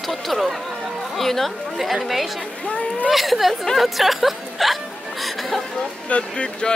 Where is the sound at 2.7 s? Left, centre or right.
Left.